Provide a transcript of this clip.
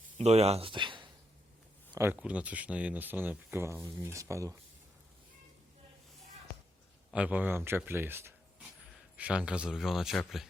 Do jazdy. Ale kurna, coś na jedną stronę aplikowałem i mi spadło. Ale powiem wam, cieplej jest. Sianka zrobiona cieplej.